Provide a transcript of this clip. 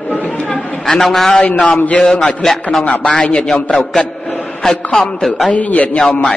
អានោះហើយនាំយើងឲ្យធ្លាក់ក្នុងអបាយ។ ញាតិញោមត្រូវគិតហើយ ខំធ្វើអីញាតិញោម?